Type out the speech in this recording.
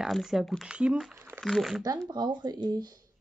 Alles ja gut schieben. So, und dann brauche ich